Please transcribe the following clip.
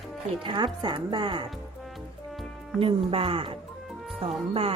ขีดทับ 3 บาท 1 บาท 2 บาท